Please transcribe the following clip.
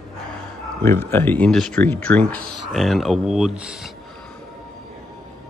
We have a industry drinks and awards.